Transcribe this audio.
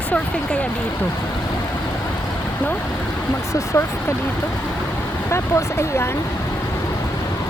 Surfing kaya dito? No? Magsusurf ka dito. Tapos, ayan.